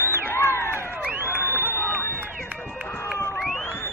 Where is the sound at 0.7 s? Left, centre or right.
Right.